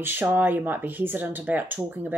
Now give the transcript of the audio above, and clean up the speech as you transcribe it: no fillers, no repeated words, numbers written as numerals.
Shy, you might be hesitant about talking about.